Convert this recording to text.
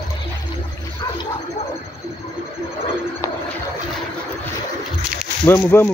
Vamos, vamos.